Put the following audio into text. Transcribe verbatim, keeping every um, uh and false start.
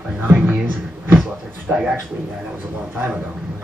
For nine years. I saw it, actually, I know it was a long time ago.